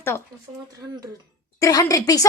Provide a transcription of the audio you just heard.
To. Nasa mga 300. 300 pesos.